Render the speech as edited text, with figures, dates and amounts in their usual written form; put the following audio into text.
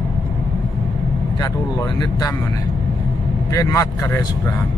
Mitä tullut, niin nyt tämmönen pieni matkareissu tähän.